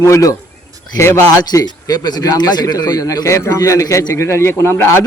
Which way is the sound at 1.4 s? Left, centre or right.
Left.